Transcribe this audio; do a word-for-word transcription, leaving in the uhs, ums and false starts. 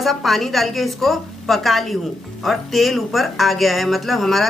सा पानी डाल के इसको पका ली हूँ और तेल ऊपर आ गया है, मतलब हमारा।